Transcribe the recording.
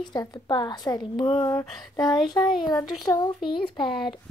He's not the boss anymore. Now he's lying under Sophie's bed.